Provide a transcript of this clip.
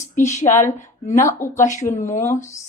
Special na okasyon mo.